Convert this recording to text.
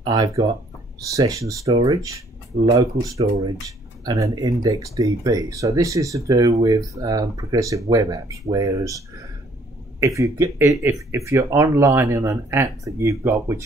I've got session storage, local storage, and an IndexedDB. So this is to do with progressive web apps, whereas if you're online in an app that you've got, which